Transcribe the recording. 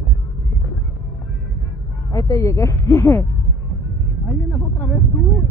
Ahí te llegué. Ahí vienes otra vez tú.